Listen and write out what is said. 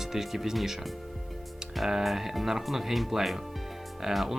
Трішки пізніше. На рахунок геймплею. У